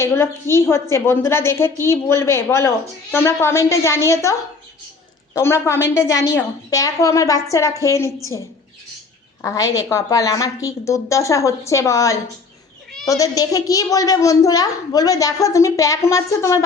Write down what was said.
এগুলো কি হচ্ছে বন্ধুরা দেখে কি বলবে বলো? তোমরা কমেন্টে জানিও তো, তোমরা কমেন্টে জানিও। প্যাকও আমার বাচ্চারা খেয়ে নিচ্ছে। আহাই রে কপাল, আমার কি দুর্দশা হচ্ছে বল। তোদের দেখে কি বলবে বন্ধুরা? বলবে দেখো তুমি প্যাক মারছো তোমার।